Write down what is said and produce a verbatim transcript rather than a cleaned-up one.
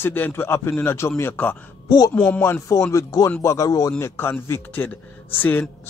Incident will happen in a Jamaica. Portmore man found with gun bag around neck convicted. Saying.